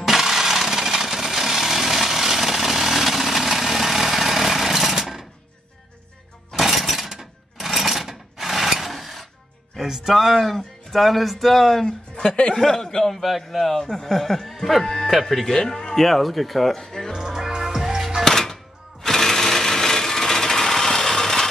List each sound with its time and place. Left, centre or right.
0.0 s a sound: centre
6.5 s a sound: centre
7.2 s sewing machine: centre
9.8 s music: centre
10.1 s speech: centre
11.8 s speech: left
13.2 s speech: centre
15.9 s speech: centre
16.7 s speech: centre
17.2 s music: centre
18.2 s music: centre
19.0 s sewing machine: centre